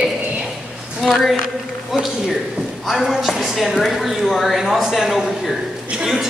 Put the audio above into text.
Me. Lori, looky here. I want you to stand right where you are, and I'll stand over here. You